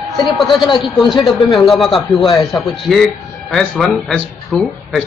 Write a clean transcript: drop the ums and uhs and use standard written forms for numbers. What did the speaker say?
Sir, ये पता चला कि कौन से डब्बे में हंगामा काफी हुआ है, ऐसा कुछ? ये S1, S2, S।